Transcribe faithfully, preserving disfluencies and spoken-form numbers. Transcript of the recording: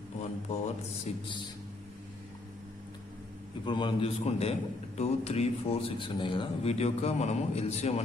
One power six. ఇప్పుడు మనం చూసుకుంటే two three four six ఉన్నాయి కదా, వీటి యొక్క మనము ఎల్సిఎం.